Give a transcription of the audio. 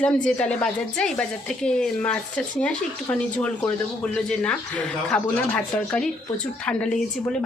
যে তাহলে বাজার যাই, বাজার থেকে মাছ টাছ নিয়ে আসি, একটুখানি ঝোল করে দেবো। বললো যে না খাবো না, ভাত তরকারি, প্রচুর ঠান্ডা লেগেছে বলে।